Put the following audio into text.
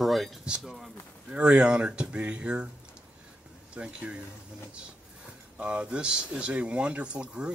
Detroit. So I'm very honored to be here. Thank you, Your Eminence. This is a wonderful group.